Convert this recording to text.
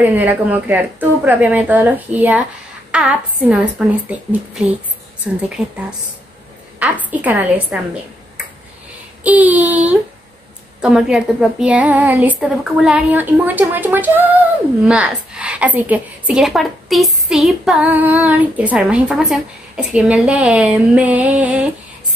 Aprender a cómo crear tu propia metodología, apps, si no dispones de Netflix, son secretos, apps y canales también. Y cómo crear tu propia lista de vocabulario y mucho, mucho, mucho más. Así que si quieres participar, quieres saber más información, escríbeme al DM.